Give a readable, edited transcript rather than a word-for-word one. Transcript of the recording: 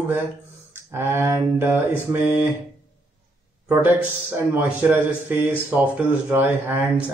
है and इसमें protects and moisturizes face, softens dry hands.